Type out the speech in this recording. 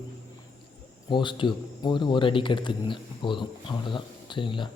Hose tube ஒரு அடிக்கு எடுத்துக்கோங்க, போதும், அவ்வளோதான். சரிங்களா?